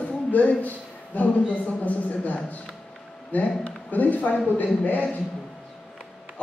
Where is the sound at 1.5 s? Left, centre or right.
Left.